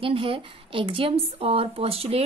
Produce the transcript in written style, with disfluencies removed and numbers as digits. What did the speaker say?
है एक्सियम्स और पोस्टुलेट।